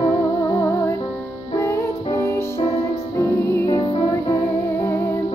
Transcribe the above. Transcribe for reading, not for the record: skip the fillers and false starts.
Lord, wait patiently for him.